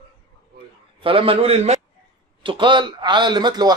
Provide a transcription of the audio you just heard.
فلما نقول الميت تقال على اللي مات لوحده.